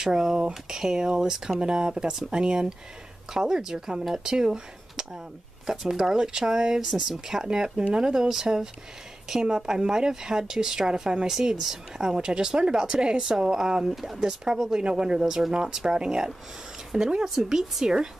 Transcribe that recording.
Kale is coming up. I got some onion. Collards are coming up too. Got some garlic chives and some catnip. None of those have came up. I might have had to stratify my seeds, which I just learned about today. So there's probably no wonder those are not sprouting yet. And then we have some beets here.